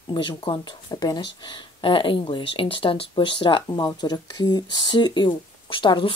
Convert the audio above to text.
O mesmo conto apenas, em inglês. Entretanto, depois será uma autora que, se eu gostar do